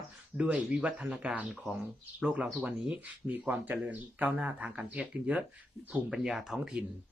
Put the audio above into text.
ด้วยวิวัฒนาการของโลกเราทุกวันนี้มีความเจริญก้าวหน้าทางการแพทย์ขึ้นเยอะ ภูมิปัญญาท้องถิ่น